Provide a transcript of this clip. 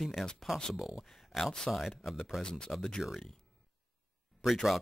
As possible outside of the presence of the jury. Pretrial.